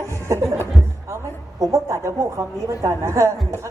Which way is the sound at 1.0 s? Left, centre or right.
Right.